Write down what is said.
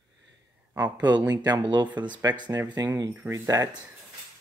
I'll put a link down below for the specs and everything. You can read that.